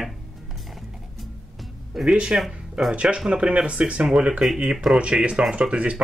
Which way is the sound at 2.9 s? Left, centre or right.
Right.